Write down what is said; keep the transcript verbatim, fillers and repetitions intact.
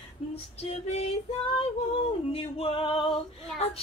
To be thy only world.